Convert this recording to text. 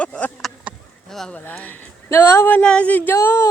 Nawawala. Nawawala si Joe.